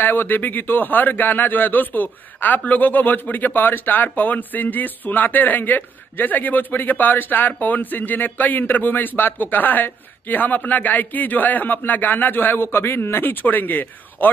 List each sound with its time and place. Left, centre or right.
0.0 s a man's voice: left